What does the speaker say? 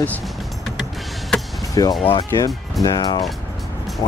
Feel it lock in. Now,